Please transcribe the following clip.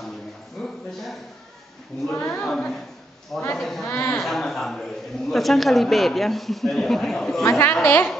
ำดีไหมครับ ไม่ใช่ มุ้งลวดที่เข้าเนี่ย 55 ช่างมาทำเลยไอ้มุ้งลวด แต่ช่าง calibrate ยัง แล้วเดี๋ยวให้เขา มาช่างเด้